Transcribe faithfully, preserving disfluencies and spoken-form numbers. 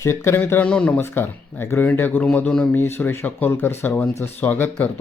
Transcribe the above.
शेतकरी मित्रांनो, नमस्कार. ॲग्रो इंडिया गुरुमधून मी सुरेश अकोलकर सर्वांचं स्वागत करतो.